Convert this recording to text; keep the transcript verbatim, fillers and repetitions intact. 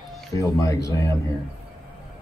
Failed my exam here.